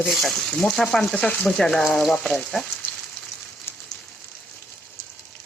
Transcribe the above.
एकादशी मोठा पान तसाच भज्याला वापरायचा.